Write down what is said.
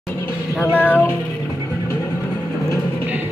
Hello?